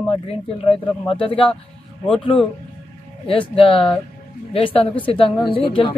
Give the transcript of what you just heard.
మా green field రైతులకు మద్దతుగా ఓట్లు వేసేందుకు సిద్ధంగా ఉండి గెలిపి.